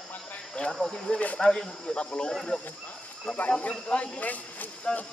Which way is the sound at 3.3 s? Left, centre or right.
Left.